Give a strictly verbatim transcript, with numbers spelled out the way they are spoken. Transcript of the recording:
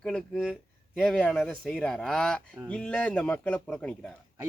மக்களுக்கு தேவையானதை செய்கிறாரா இல்லை இந்த மக்களை புறக்கணிக்கிறாரா?